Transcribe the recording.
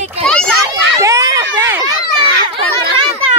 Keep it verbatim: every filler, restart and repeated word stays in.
Espérate.